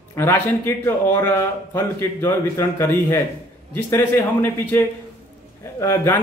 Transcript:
Ration kit और फल kit जो है वितरण कर रही है। जिस तरह से हमने पीछे गांधी।